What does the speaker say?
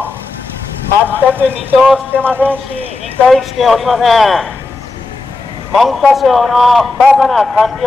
全く見通してませんし、理解しておりません。文科省のバカな官僚。